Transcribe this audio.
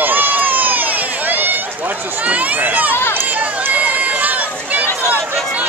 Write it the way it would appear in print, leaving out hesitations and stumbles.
Watch the swing pass.